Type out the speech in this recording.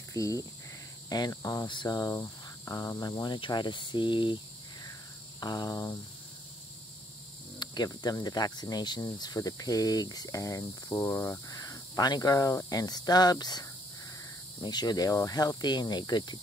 Feet. And also, I want to try to see, give them the vaccinations for the pigs and for Bonnie Girl and Stubbs. Make sure they're all healthy and they're good to